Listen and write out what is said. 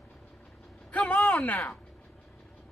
Come on now.